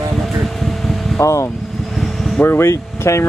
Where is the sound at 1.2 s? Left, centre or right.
Left.